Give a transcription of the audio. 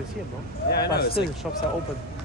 Here, bro. Yeah, I know. But still, shops are open.